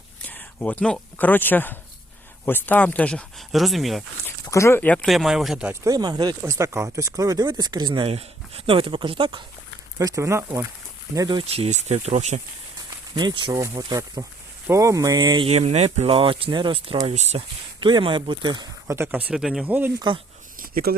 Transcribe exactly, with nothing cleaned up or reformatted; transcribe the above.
От, ну, коротше, ось там теж. Зрозуміло. Покажу, як туя має виглядати. Туя має виглядати ось така. Тобто, коли ви дивитесь крізь неї, ну, давайте покажу так. Бачите, вона, о, не дочистив трохи. Нічого так то. Помиєм, не плач, не розстраюйся. Туя має бути отака всередині голенька. І коли